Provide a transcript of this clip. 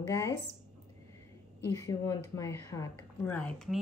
Guys, if you want my hug, write me.